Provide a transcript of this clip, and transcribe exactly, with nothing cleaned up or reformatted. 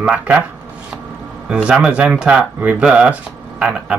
Maka, Zamazenta Reverse, and a